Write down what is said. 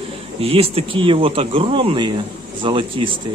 Есть такие вот огромные золотистые.